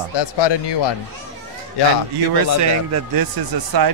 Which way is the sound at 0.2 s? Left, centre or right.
Left.